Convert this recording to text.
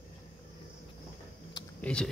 এই যে।